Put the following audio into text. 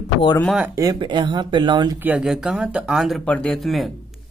फॉर्मा ऐप यहाँ पे लॉन्च किया गया, कहाँ? तो आंध्र प्रदेश में।